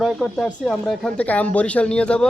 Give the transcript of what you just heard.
ক্রয় করতে আসছি। আমরা এখান থেকে আম বরিশাল নিয়ে যাব।